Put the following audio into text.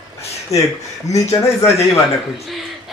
Yego, ni channel izajya yibanda ku ki?